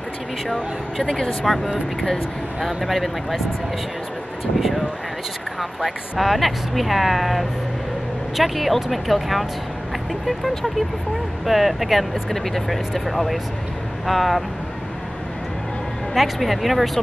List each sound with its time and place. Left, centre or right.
1.0 s speech: left
1.4 s speech: centre
4.6 s speech: centre
11.4 s speech: centre
12.1 s speech: centre
16.2 s speech: centre